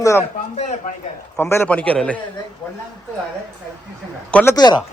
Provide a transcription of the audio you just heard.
പമ്പയിലെ പണിക്കാരല്ലേ? കൊല്ലത്തുകാരാ?